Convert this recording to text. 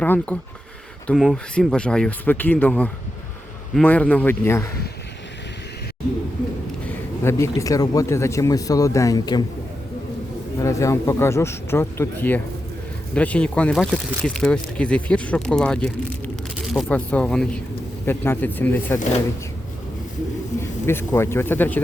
Ранку. Тому всім бажаю спокійного, мирного дня. Забіг після роботи за чимось солоденьким. Зараз я вам покажу, що тут є. До речі, нікого не бачу, тут якийсь появився такий зефір в шоколаді пофасований 15,79. Біскоті. Оце, до речі,